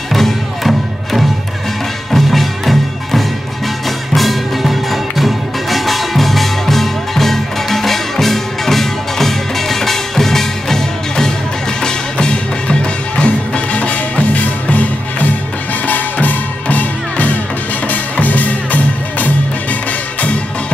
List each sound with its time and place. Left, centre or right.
0.1 s music: centre; by 19.3 s left